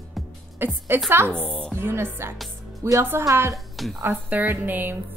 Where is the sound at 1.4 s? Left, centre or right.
Centre.